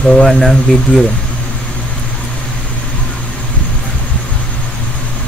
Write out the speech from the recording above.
Gawa ng video.